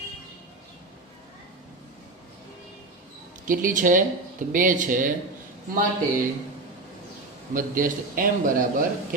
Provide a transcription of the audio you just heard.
કેટલી છે? તો 2 છે. માટે મધ્યસ્થ એમ બરાબર.